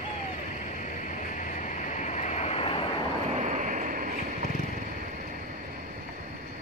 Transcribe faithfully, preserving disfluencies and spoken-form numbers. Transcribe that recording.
(no speech)